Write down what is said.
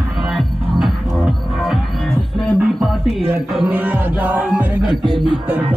जिसने भी पार्टी है करनी आ जाओ मेरे घर के भीतर।